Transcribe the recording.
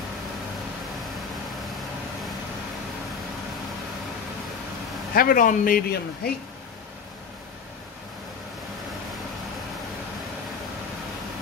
Have it on medium heat.